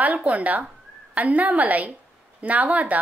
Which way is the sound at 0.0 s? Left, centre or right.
Right.